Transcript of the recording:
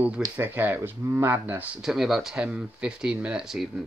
with thick air. It was madness. It took me about 10-15 minutes even.